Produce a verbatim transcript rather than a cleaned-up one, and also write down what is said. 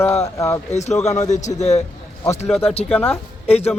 এই স্লোগানও দিচ্ছি যে অশ্লীলতার ঠিকানা এই জমি।